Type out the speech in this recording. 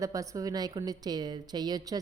పసుపు వినాయకుడిని చెయ్యొచ్చా?